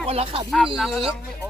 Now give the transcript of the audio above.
คนละค่ะพี่หมี